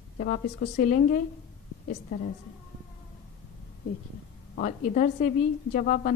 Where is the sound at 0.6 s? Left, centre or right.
Left.